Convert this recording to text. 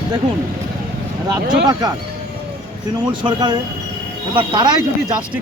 দেখুন, রাজ্য টাকার তৃণমূল সরকারের, এবার তারাই যদি জাস্টিস।